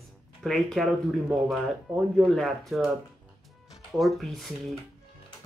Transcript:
Play Call of Duty Mobile on your laptop or PC.